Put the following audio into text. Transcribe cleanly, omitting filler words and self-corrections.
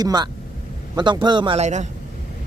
มอ่ะ มันต้องเพิ่มอะไรนะ